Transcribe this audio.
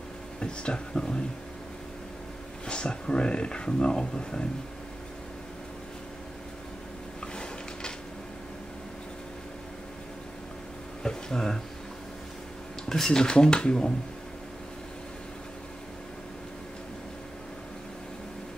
It's definitely separated from that other thing. There. This is a funky one.